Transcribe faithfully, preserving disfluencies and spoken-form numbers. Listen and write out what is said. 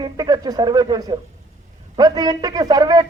ఇంటికి వచ్చి సర్వే చేశారు. ప్రతి ఇంటికి సర్వే.